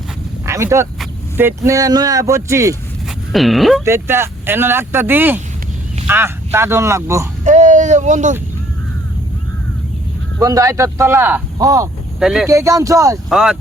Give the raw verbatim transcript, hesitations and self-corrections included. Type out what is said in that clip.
আমি তো তেতনে নয়া পড়ছি, তেতটা এনে একটা দি আহ তা দন লাগবো। এই যে বন্ধু। বন্ধু, আই তোর তলা। হ্যাঁ। তাহলে কে গান? হ।